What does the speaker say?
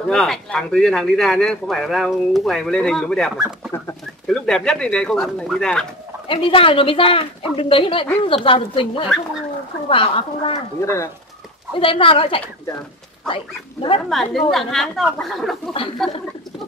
Nhá, hàng tự nhiên hàng đi ra nhé, không phải là ra lúc này mới lên hình nó mới đẹp này. Cái lúc đẹp nhất thì này không lại đi ra. Em đi ra thì nó mới ra, em đứng đấy thì nó lại cứ dập dào dập dình, nó lại không vào, à không ra. Đúng đây này. Bây giờ em ra nó lại chạy. Chạy. Nó hết mà đứng dạng háng to quá.